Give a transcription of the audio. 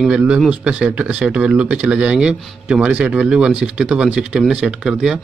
Value हम उस पर सेट वैल्यू पे चले जाएंगे। जो हमारी सेट वैल्यू 160, तो 160 हमने सेट कर दिया।